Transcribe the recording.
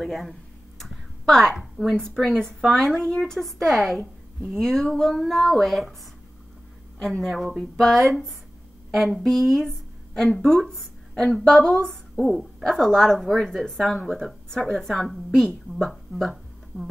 Again. But when spring is finally here to stay, you will know it, and there will be buds and bees and boots and bubbles. Ooh, that's a lot of words that start with a sound B, B, B.